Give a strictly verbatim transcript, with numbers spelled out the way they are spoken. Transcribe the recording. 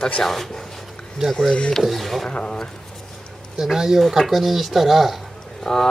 タクちゃん。じゃあこれ見ていいよ。で、内容を確認したら。あ。